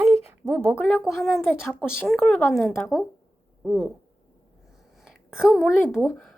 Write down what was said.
뭐 먹으려고 하는데 자꾸 신고를 받는다고? 오. 그럼 원래 뭐?